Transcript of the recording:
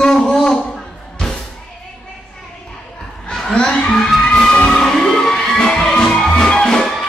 โกหก นะ